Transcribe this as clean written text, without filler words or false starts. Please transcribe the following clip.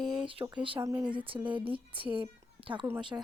চোখের সামনে নিজের ছেলে লিখছে, ঠাকুরমশাই।